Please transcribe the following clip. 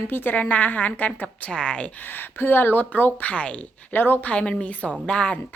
พิจารณาอาหารการขับถ่าย เพื่อลดโรคภัย และโรคภัยมันมีสองด้าน